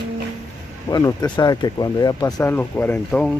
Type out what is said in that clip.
Bueno, usted sabe que cuando ya pasan los cuarentón,